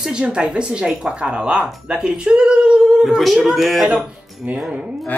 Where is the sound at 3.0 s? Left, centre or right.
Centre.